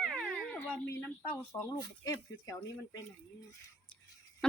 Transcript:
ว่ามีน้ำเต้าสองลูกเอฟอยู่แถวนี้มันไปไหนเนี่ย